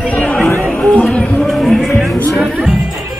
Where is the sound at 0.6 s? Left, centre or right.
Centre.